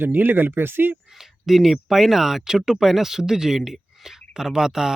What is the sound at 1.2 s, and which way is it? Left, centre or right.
Speech, centre.